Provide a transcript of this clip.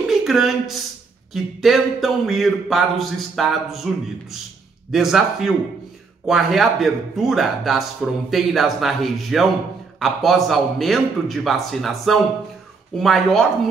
Imigrantes que tentam ir para os Estados Unidos. Desafio. Com a reabertura das fronteiras na região após aumento de vacinação, o maior